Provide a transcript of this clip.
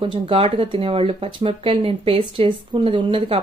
కొంచెం ఘాటుగా తినేవాళ్ళు పచ్చిమిరపకాయలు నేను పేస్ట్ చేసుకున్నది ఉన్నది.